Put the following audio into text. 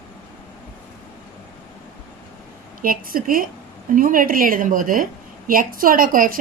எக்ஸுக்கு நியூமரேட்டரில் எழுதும்போது எக்ஸோட கோஎஃபிஷியன்ட்.